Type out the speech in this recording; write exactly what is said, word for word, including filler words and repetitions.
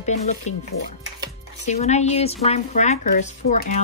Been looking for. See, when I use graham crackers, four ounces.